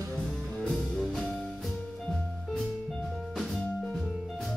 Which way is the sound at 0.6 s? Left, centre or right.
Centre.